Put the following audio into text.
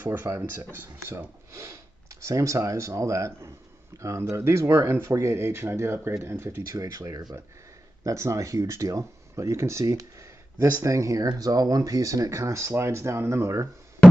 4, 5, and 6. So same size, all that. These were N48H, and I did upgrade to N52H later, but that's not a huge deal. But you can see this thing here is all one piece, and it kind of slides down in the motor.